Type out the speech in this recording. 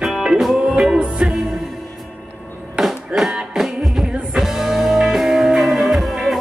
Oh, sing like this.